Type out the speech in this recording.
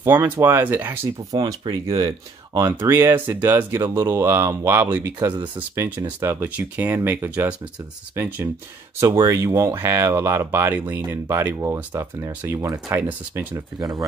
Performance-wise, it actually performs pretty good. On 3S, it does get a little wobbly because of the suspension and stuff, but you can make adjustments to the suspension so where you won't have a lot of body lean and body roll and stuff in there. So you want to tighten the suspension if you're going to run.